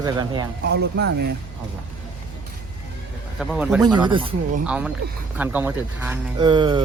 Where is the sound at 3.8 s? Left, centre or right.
Centre.